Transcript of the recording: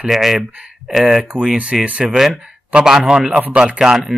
لعب queen C 7. طبعا هون الأفضل كان.